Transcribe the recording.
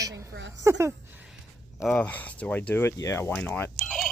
For us. Do I do it? Yeah, why not?